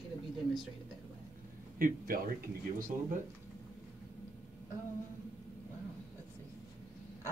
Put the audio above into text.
It'll be demonstrated that way. Hey, Valerie, can you give us a little bit? Wow, let's see.